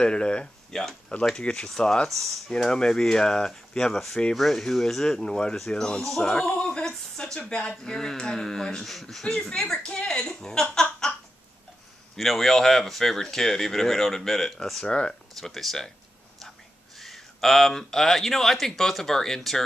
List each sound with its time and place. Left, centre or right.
0.0 s speech: centre
0.7 s speech: centre
1.4 s speech: centre
6.3 s a sound: centre
7.3 s speech: centre
10.4 s a sound: centre
12.2 s speech: centre
15.4 s speech: centre
17.0 s speech: centre